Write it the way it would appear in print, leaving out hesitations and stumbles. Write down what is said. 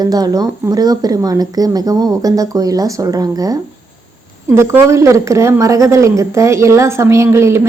இருந்தாலும் முருகப்பெருமானுக்கு மிகவும் உகந்த கோயிலாக சொல்கிறாங்க. இந்த கோவிலில் இருக்கிற மரகதலிங்கத்தை எல்லா சமயங்களிலுமே